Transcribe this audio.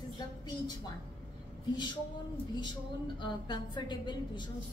Is the peach one. ভীষণ ভীষণ comfortable, ভীষণ।